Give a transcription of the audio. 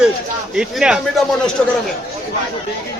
ইটনা। মিটা মন নষ্ট করে।